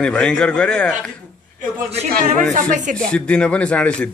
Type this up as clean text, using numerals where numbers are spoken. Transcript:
भयङ्कर गरे, सिद्धिन पनि चाँडै सिद्धियो।